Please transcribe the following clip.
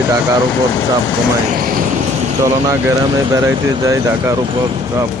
ঢাকার উপর চাপ কমাই। চলো না গ্রামে বেড়াইতে যাই, ঢাকার উপর চাপ।